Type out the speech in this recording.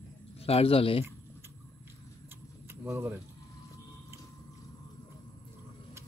Flat झाले. बरोबर आहे.